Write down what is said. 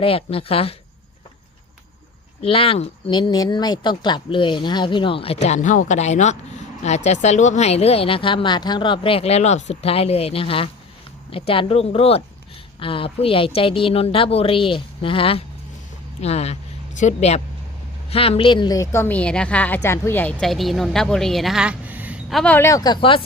แรกนะคะ ล่างเน้นๆไม่ต้องกลับเลยนะคะ พี่น้องอาจารย์เฮาก็ได้เนาะ อาจจะสรุปให้เรื่อยนะคะ มาทั้งรอบแรกและรอบสุดท้ายเลยนะคะ อาจารย์รุ่งโรจน์ ผู้ใหญ่ใจดีนนทบุรีนะคะ ชุดแบบ ห้ามเล่นเลยก็มีนะคะ อาจารย์ผู้ใหญ่ใจดีนนทบุรีนะคะ เอาเบาแล้วก็ขอ